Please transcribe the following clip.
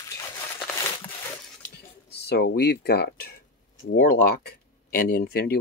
So we've got Warlock and the Infinity